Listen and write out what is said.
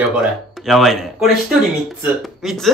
よ、これ。やばいね。これ一人3つ。 3 つ？